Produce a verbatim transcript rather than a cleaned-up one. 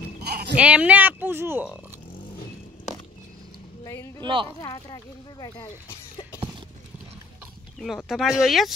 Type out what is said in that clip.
એમને આપું છું. લો. હાથ રાખીને બી બેઠા. લો, તમારે જોઈએ.